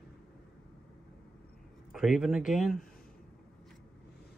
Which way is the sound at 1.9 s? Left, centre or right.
Centre.